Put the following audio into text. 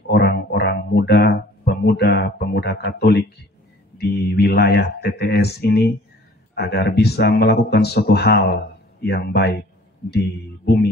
Orang-orang muda, pemuda-pemuda Katolik di wilayah TTS ini agar bisa melakukan suatu hal yang baik di bumi.